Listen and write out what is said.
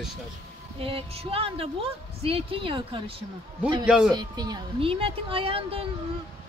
Şu anda bu zeytinyağı karışımı. Evet, Bu yağı. Zeytinyağı. Nimet'in ayağından.